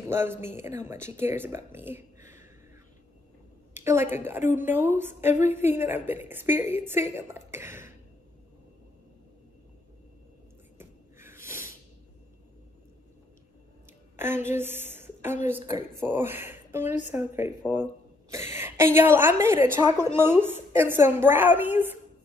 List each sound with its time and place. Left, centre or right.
0.0 s a woman's voice: centre
3.7 s a woman's voice: centre
10.8 s snort: centre
14.1 s a woman's voice: centre
18.3 s a sound: centre
18.9 s a woman's voice: centre